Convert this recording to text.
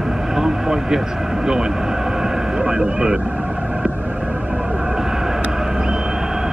Can't quite get going. Final third.